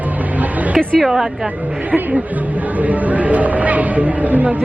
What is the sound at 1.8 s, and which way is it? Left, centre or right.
Speech, right.